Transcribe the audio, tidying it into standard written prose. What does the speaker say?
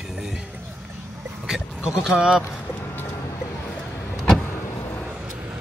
โอเค ขอบคุณครับ。